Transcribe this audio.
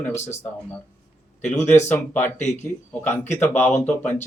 నివసిస్తూ ఉన్నారు. తెలుగుదేశం పార్టీకి ఒక అంకిత భావంతో పనిచే.